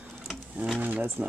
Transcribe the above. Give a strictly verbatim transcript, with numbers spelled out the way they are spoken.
Uh, that's not.